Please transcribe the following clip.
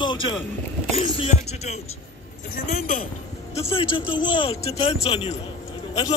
Soldier, here's the antidote. And remember, the fate of the world depends on you. I'd